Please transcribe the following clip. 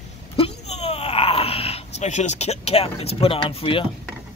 Let's make sure this cap gets put on for you.